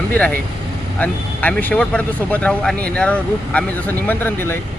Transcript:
खंबीर आहे आणि आम्ही शेवटपर्यंत सोबत राहू आणि येणारं रूप आम्ही जसं निमंत्रण दिलं आहे.